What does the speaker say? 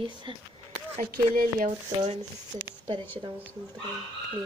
Aquele ali é o Thor, não sei se vocês esperam tirar um zoom pra mim.